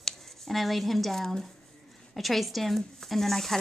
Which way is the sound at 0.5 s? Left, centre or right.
Centre.